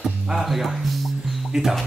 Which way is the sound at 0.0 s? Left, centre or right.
Centre.